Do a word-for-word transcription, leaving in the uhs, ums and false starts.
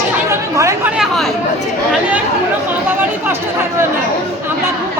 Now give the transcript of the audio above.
যেন ঘরে ঘরে হয়, তাহলে কোনো মা বাবারই কষ্ট থাকবে না। আমরা খুব।